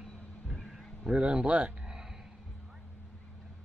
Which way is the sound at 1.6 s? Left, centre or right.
Centre.